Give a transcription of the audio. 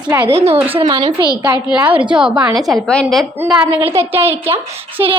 മനസ്സിലായത് 100% ഫേക്ക് ആയിട്ടുള്ള ഒരു ജോബാണ്. ചിലപ്പോൾ എന്റെ ധാരണകൾ തെറ്റായിരിക്കാം, ശരി.